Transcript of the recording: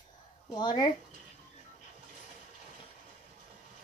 Water.